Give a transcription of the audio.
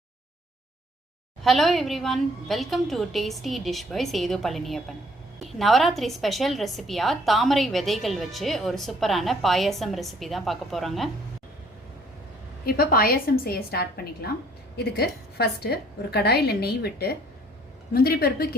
Hello everyone, welcome to Tasty Dish by Sethu Palaniappan. Navaratri special ரெசிபியாக தாமரை விதைகள் வச்சு ஒரு சூப்பரான பாயாசம் ரெசிபி தான் பார்க்க போகிறோங்க. இப்போ பாயாசம் செய்ய ஸ்டார்ட் பண்ணிக்கலாம். இதுக்கு ஃபஸ்ட்டு ஒரு கடாயில் நெய் விட்டு முந்திரி பருப்பு,